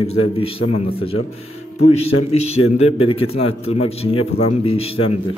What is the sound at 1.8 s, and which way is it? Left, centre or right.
Speech, left.